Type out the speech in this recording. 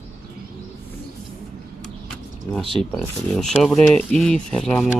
Así parecería un sobre y cerramos.